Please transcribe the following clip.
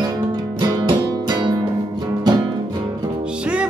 She